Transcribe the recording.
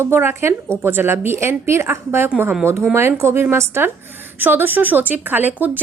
রাখেন উপজেলা বিএনপির আহ্বায়ক মোহাম্মদ হুমায়ুন কবির মাস্টার, সদস্য সচিব খালেকুজ্জামান।